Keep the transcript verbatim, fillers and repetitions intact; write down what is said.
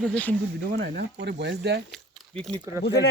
যে সুন্দর ভিডিও বানায় না, পরে ভয়েস দেয়। পিকনিক করে। বুঝে।